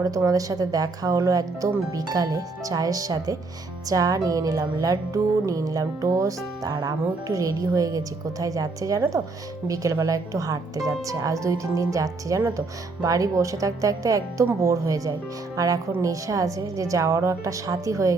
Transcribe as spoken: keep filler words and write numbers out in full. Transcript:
তোমাদের সাথে দেখা হলো একদম বিকালে চায়ের সাথে। চা নিয়ে নিলাম, লাড্ডু নিয়ে নিলাম, টোস্ট, আর আমিও একটু রেডি হয়ে গেছি। কোথায় যাচ্ছে জানো তো? বিকেলবেলা একটু হাঁটতে যাচ্ছে। আজ দুই তিন দিন যাচ্ছি জানো তো, বাড়ি বসে থাকতে থাকতে একদম বোর হয়ে যায়। আর এখন নেশা আছে যে যাওয়ারও একটা সাথী হয়ে।